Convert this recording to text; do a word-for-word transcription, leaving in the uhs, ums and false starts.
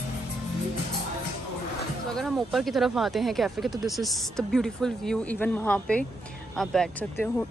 तो अगर हम ऊपर की तरफ आते हैं कैफ़े के तो this is the beautiful view. Even वहाँ पे आप बैठ सकते हो।